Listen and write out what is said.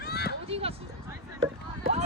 어디가?